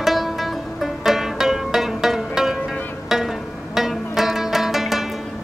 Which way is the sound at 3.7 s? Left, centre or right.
Centre.